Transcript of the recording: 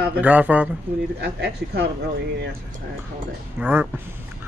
The Godfather? We need to, I actually called him earlier. He didn't answer, so I called him back. All right.